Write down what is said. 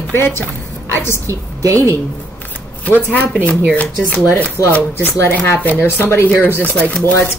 bitch, I just keep gaining. What's happening here? Just let it flow. Just let it happen. There's somebody here who's just like, what's